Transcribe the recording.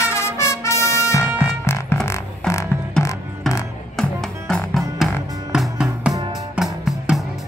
(no speech)